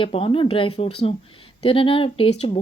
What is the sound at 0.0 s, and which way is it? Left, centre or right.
A woman's voice, left.